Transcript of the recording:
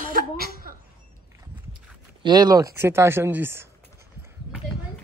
E aí, Lô, o que você tá achando disso?